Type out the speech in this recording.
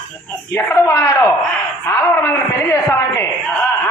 ఎక్కడ బానాడో ఆలవరం మంగని పెళ్లి చేస్తామంటే.